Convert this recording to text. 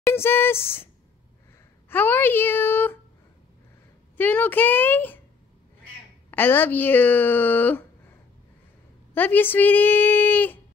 Princess! How are you? Doing okay? I love you. Love you, sweetie.